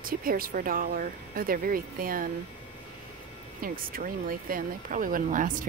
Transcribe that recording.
Two pairs for $1. Oh, they're very thin. They're extremely thin. They probably wouldn't last